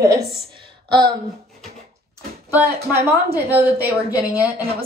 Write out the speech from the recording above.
This. But my mom didn't know that they were getting it, and it was